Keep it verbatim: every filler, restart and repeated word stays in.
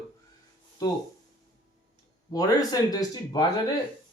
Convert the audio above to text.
তো পরের সেন্টেন্সটি, বাজারে।